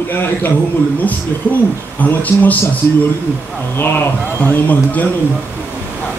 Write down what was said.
Ulaika humul muflihun, àwọn tí wọ́n ṣàṣeyọrí nù, àwọn ọmọ àlùjánnà nù.